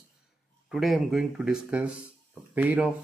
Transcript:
Today I am going to discuss a pair of